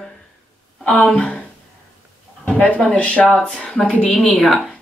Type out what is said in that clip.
Bet man ir šāds Macadamia.